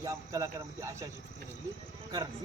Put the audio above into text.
या कलाकारामध्ये अशी अशी चुकी निघाली, कारण.